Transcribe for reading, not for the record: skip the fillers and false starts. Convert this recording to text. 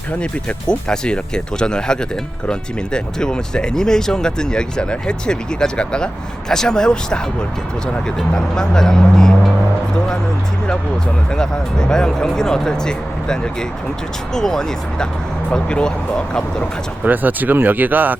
편입이 됐고 다시 이렇게 도전을 하게 된 그런 팀인데, 어떻게 보면 진짜 애니메이션 같은 이야기잖아요. 해체 위기까지 갔다가 다시 한번 해봅시다 하고 이렇게 도전하게 된 낭만과 낭만이 묻어나는 팀이라고 저는 생각하는데, 과연 경기는 어떨지 일단 여기 경주 축구공원이 있습니다. 거기로 한번 가보도록 하죠. 그래서 지금 여기가